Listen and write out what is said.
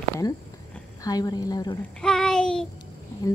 Hi പറയും എല്ലാവരോടും. Hi.